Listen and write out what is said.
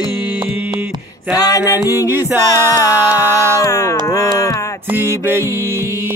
Sana ningisa, oh, ti pays.